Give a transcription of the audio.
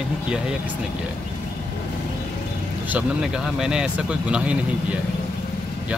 ही किया है या किसने किया है। तो शबनम ने कहा, मैंने ऐसा कोई गुनाह ही नहीं किया है।